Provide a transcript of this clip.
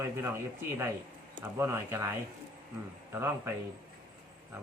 พี่น้อง FC ได้บ่น้อยก็หลาย ก็ลองไป